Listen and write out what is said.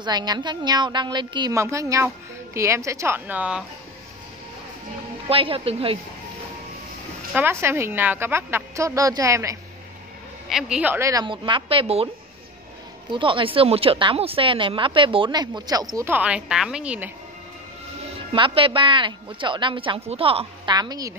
Dài ngắn khác nhau, đang lên kỳ mầm khác nhau thì em sẽ chọn quay theo từng hình. Các bác xem hình nào các bác đặt chốt đơn cho em này. Em ký hiệu đây là một mã P4. Phú Thọ ngày xưa 1,8 triệu một xe này, mã P4 này, một chậu Phú Thọ này 80.000 này. Mã P3 này, một chậu 50 trắng Phú Thọ 80.000 này.